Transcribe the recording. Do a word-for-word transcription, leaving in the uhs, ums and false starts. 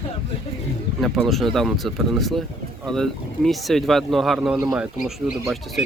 Напевно, що недавно це перенесли, але місця відведеного гарного немає, тому що люди, бачите, стоять.